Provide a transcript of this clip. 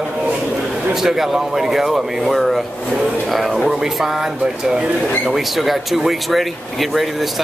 We still got a long way to go. I mean, we're gonna be fine, but we still got 2 weeks ready to get ready for this thing.